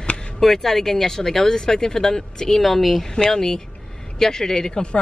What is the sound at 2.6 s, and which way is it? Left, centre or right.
Speech, centre.